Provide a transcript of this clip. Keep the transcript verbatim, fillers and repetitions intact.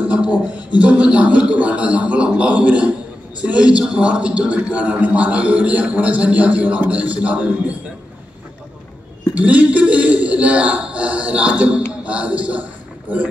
ചെന്നപ്പോൾ ഇതൊന്നും ഞങ്ങൾക്ക് വേണ്ട, ഞങ്ങൾ അള്ളാഹുവിനെ സ്നേഹിച്ചു പ്രാർത്ഥിച്ചു നിൽക്കുകയാണ്. മല കയറിയ കുറെ സന്യാസികൾ അവിടെ ഇസ്ലാമിലുണ്ട്. ഗ്രീക്ക് രാജ്യം.